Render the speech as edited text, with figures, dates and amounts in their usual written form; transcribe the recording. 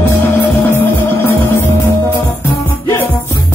Yeah.